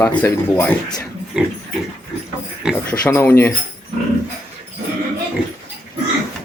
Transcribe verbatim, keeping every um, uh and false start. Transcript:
Так це відбувається. Так що, шановні.